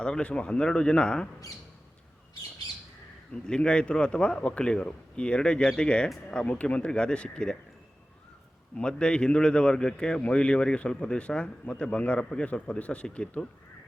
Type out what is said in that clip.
ಅದರಲ್ಲಿ ಸುಮಾರು 12 ಜನ ಲಿಂಗಾಯತರು ಅಥವಾ ಒಕ್ಕಲಿಗರು, ಈ ಎರಡೇ ಜಾತಿಗೆ ಆ ಮುಖ್ಯಮಂತ್ರಿ ಗಾದೆ ಸಿಕ್ಕಿದೆ. ಮಧ್ಯೆ ಹಿಂದುಳಿದ ವರ್ಗಕ್ಕೆ ಮೊಯ್ಲಿಯವರಿಗೆ ಸ್ವಲ್ಪ ದಿವಸ ಮತ್ತು ಬಂಗಾರಪ್ಪಗೆ ಸ್ವಲ್ಪ ದಿವಸ ಸಿಕ್ಕಿತ್ತು.